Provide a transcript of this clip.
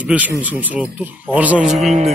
5000 сом сурап атыптыр. Арзан Жигулине.